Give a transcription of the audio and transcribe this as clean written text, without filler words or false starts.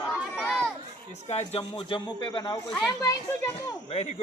इसका जम्मू, जम्मू पे बनाओ कोई। I am going to Jammu. Very good.